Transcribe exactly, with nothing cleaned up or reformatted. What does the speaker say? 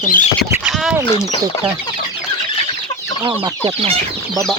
Ah, lintik ha. Ah, umakyat na. Baba.